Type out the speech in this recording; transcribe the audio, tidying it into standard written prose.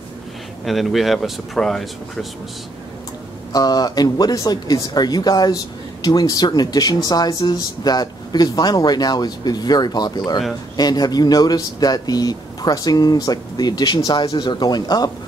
And then we have a surprise for Christmas. And what is like, are you guys doing certain edition sizes that, because vinyl right now is very popular. Yeah. And have you noticed that the pressings, like the edition sizes, are going up?